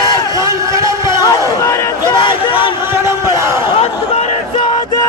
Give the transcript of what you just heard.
खान कदम बढ़ाओ, जुबैर खान कदम बढ़ाओ।